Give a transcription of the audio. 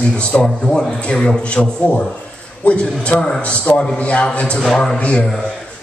Me to start doing the karaoke show for, which in turn started me out into the R&B era.